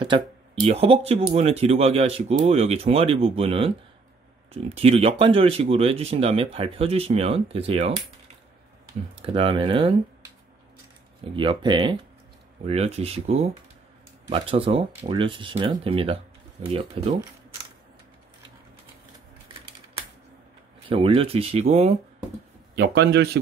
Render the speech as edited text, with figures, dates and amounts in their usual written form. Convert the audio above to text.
살짝 이 허벅지 부분은 뒤로 가게 하시고 여기 종아리 부분은 좀 뒤로 역관절식으로 해주신 다음에 발 펴주시면 되세요. 그 다음에는 여기 옆에 올려주시고 맞춰서 올려주시면 됩니다. 여기 옆에도 이렇게 올려주시고 역관절식.